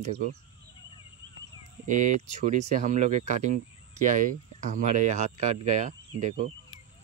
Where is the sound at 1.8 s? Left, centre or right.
Right.